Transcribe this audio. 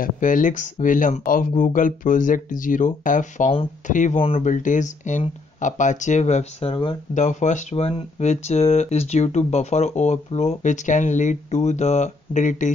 Felix Wilhelm of Google Project Zero have found three vulnerabilities in Apache web server. The first one, which is due to buffer overflow, which can lead to the deletion.